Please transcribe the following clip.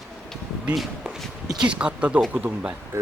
Bir iki katta da okudum ben.